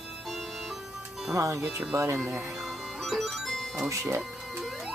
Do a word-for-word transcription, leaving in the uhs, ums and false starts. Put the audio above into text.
Come on, get your butt in there. Oh shit.